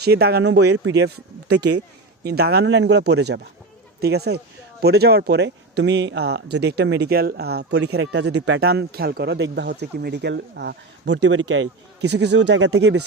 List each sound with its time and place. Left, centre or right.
0.0 s speech: right
0.6 s speech: right
0.9 s speech: right
2.2 s speech: right